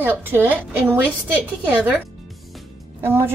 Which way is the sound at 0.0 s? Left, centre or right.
Right.